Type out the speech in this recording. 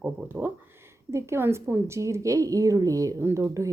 ಹಾಕ್ಕೋಬೋದು. ಇದಕ್ಕೆ ಒಂದು ಸ್ಪೂನ್ ಜೀರಿಗೆ, ಈರುಳ್ಳಿ ಒಂದು ದೊಡ್ಡ.